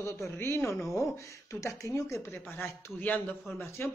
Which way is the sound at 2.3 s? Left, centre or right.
Left.